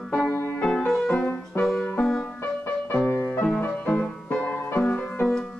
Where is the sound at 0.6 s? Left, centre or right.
Centre.